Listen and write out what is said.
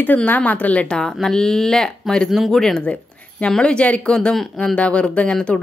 തിന്നാൽ മാത്രമല്ല കേട്ടോ, നല്ല മരുന്നും കൂടിയാണിത്. നമ്മൾ വിചാരിക്കും ഇതും എന്താ വെറുതെ ഇങ്ങനെ.